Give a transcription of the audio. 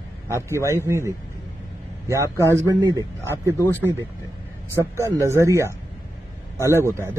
आपकी वाइफ नहीं देखती, या आपका हस्बैंड नहीं देखता, आपके दोस्त नहीं देखते। सबका नजरिया अलग होता है।